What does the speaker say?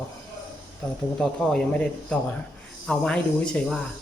ต่อท่อยังไม่ได้ต่อนะเอามาให้ดูเฉยๆว่า